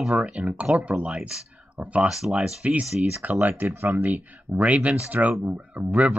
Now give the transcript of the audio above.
In coprolites, or fossilized feces collected from the Ravensthrope River.